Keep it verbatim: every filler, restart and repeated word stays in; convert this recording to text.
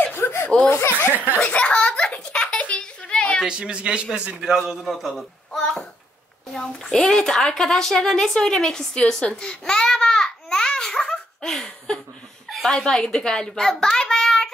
Oh. Bu ne odun gelmiş buraya. Ateşimiz geçmesin, biraz odun atalım. Oh. Evet, arkadaşlarına ne söylemek istiyorsun? Merhaba. Ne? Bay baydı galiba. Bay bay.